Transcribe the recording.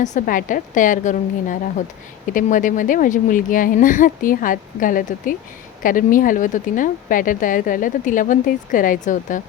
असं बॅटर तयार करून घेणार आहोत. इथे मध्ये मध्ये माझी मुलगी आहे ना, ती हात घालत होती, कारण मी हलवत होती ना बॅटर तयार करायला, तर तिला पण तेच करायचं होतं.